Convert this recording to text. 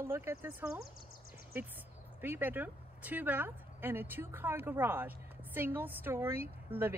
Look at this home. It's 3 bedroom, 2 bath, and a 2-car garage, single story living.